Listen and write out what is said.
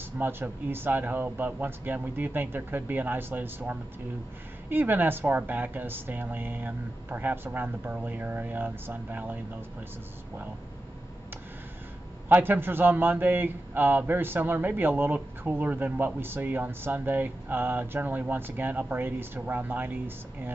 Much of East Idaho, but once again, we do think there could be an isolated storm or two, even as far back as Stanley and perhaps around the Burley area and Sun Valley and those places as well. High temperatures on Monday, very similar, maybe a little cooler than what we see on Sunday. Generally, once again, upper 80s to around 90s.